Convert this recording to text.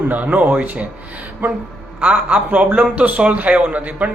નાનો હોય છે, પણ આ પ્રોબ્લેમ તો સોલ્વ થાય એવો નથી, પણ.